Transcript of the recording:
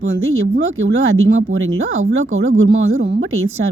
வந்து எவ்வளோக்கு எவ்வளோ அதிகமாக போகிறீங்களோ அவ்வளோக்கு அவ்வளோ குருமா வந்து ரொம்ப டேஸ்ட்டாக.